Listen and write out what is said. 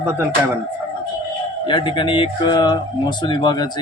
बद्दल काय म्हणणार सांगणार? या ठिकाणी एक महसूल विभागाचे.